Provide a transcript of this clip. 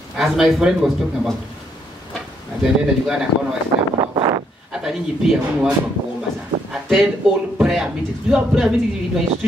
As my friend was talking about. Ati alienda Uganda akaona Waislamu wanaomba sana. Hata nyinyi pia mwe watu wa kuomba sana. Attend all prayer meetings. Do you have prayer meetings in your institution?